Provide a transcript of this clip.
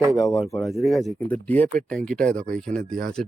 ব্যবহার করা আছে, ঠিক আছে। কিন্তু ডিএফ এর ট্যাঙ্কিটাই দেখো এখানে দেওয়া আছে।